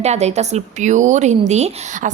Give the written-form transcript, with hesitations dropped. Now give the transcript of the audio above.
అదైతే అసలు ప్యూర్ హిందీ.